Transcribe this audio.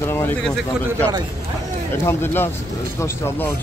Selam alaikum wa rahmatullahi. Elhamdulillah, dashtë Allahu.